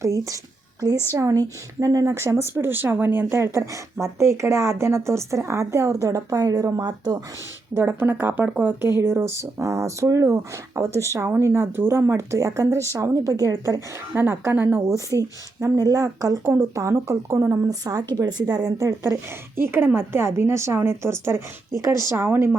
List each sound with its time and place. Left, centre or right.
0.0 s a woman's voice: right
7.8 s a woman's voice: right
9.4 s a woman's voice: right
11.3 s a woman's voice: right
14.2 s speech: right
14.8 s a woman's voice: right
18.8 s a woman's voice: right
22.1 s speech: right